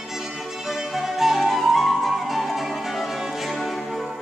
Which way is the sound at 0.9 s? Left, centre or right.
Centre.